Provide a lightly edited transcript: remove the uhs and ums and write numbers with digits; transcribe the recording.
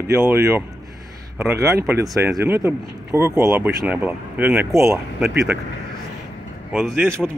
Делал ее Рогань по лицензии. Ну, это Кока-Кола обычная была. Вернее, кола, напиток. Вот здесь вот